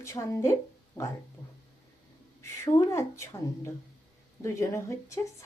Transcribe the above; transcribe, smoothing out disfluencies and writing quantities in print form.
ছন্দের গল্প। সুর আর ছন্দ দুজনে হচ্ছে।